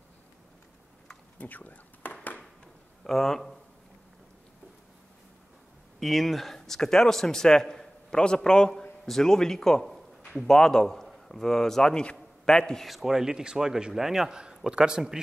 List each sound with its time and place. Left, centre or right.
1.4 s speech: left
3.0 s speech: centre
5.9 s a man's voice: centre
12.8 s a man's voice: centre